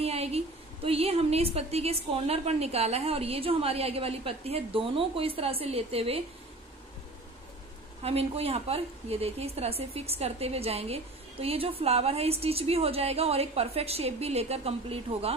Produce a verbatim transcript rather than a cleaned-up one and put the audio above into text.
आएगी। तो ये हमने इस पत्ती के इस कॉर्नर पर निकाला है और ये जो हमारी आगे वाली पत्ती है दोनों को इस तरह से लेते हुए हम इनको यहाँ पर ये देखिए इस तरह से फिक्स करते हुए जाएंगे। तो ये जो फ्लावर है स्टिच भी हो जाएगा और एक परफेक्ट शेप भी लेकर कंप्लीट होगा।